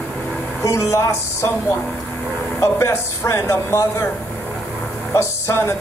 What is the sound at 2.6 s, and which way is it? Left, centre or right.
Speech, left.